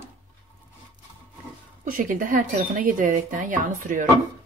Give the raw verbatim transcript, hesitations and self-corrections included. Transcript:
Bu şekilde her tarafına yedirerekten yağını sürüyorum.